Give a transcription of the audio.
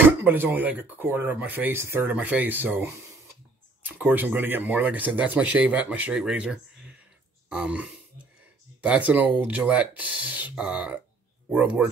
But it's only like a quarter of my face, a third of my face. So, of course, I'm going to get more. Like I said, that's my Shavette, my straight razor. That's an old Gillette World War